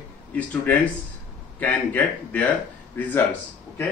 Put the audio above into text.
Students can get their results. Okay.